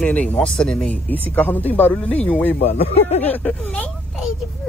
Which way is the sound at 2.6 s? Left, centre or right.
Left.